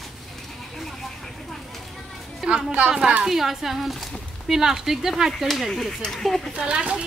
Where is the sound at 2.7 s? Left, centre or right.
Right.